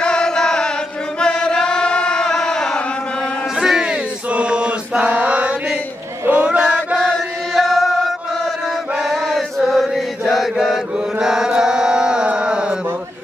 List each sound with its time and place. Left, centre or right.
0.0 s chant: centre
3.5 s music: centre
4.3 s chant: centre
6.2 s a sound: right
7.1 s chant: centre
9.1 s chant: centre